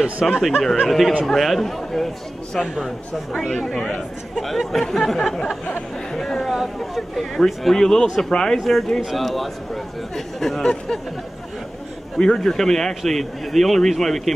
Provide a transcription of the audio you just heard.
There's something there. I think it's red. It's sunburn. Sunburn. Oh, yeah. Were you a little surprised there, Jason? A lot of surprised, yeah. We heard you're coming. Actually, the only reason why we came